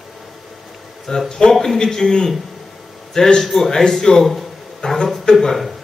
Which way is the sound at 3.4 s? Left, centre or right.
Centre.